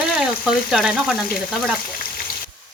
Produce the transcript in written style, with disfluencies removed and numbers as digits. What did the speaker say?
கொதிச்ச உடனே கொண்டு வந்து இதுக்க விடப்போம்.